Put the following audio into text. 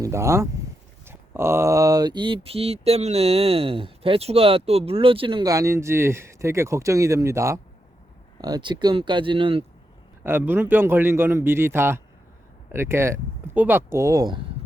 이 비 때문에 배추가 또 물러지는 거 아닌지 되게 걱정이 됩니다. 지금까지는 무름병 걸린 거는 미리 다 이렇게 뽑았고,